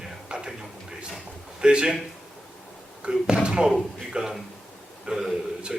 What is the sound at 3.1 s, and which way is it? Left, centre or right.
A man's voice, centre.